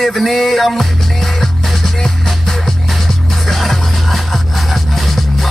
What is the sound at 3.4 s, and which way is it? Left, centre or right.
Music, centre.